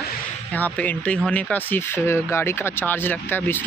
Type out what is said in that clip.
यहाँ पे एंट्री होने का सिर्फ गाड़ी का चार्ज लगता है 20।